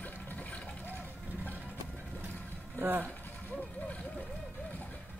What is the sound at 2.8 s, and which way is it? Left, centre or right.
Speech, right.